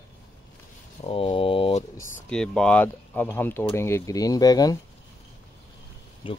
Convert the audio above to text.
और इसके बाद अब हम तोड़ेंगे ग्रीन बैगन, जो।